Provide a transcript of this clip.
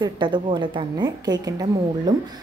ഇട്ടതുപോലെ തന്നെ കേക്കിന്റെ മുകളിലും.